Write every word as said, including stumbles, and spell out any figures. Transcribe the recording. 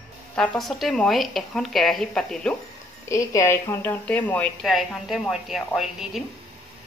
তাৰপাছতে মই এখন কেৰাহী পাতিলোঁ। এই কেৰাহীখনতে মই কেৰাহীখনতে মই এতিয়া অইল দি দিম।